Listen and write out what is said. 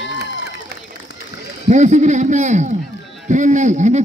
र यसै गरी हाम्रा खेललाई हाम्रो।